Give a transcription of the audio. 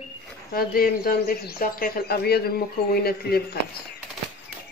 غادي نبدا نضيف الدقيق الأبيض والمكونات اللي بقات.